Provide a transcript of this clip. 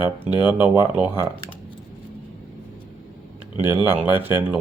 ครับเนื้อนวโลหะ เหรียญหลังลายเซ็นหลวง